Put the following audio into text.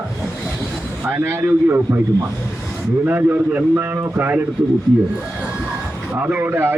അനാരോഗ്യ വകുപ്പായിട്ട് മാറി. വീണ ജോർജ് എന്നാണോ കാലെടുത്ത് കുത്തിയത്, അതോടെ.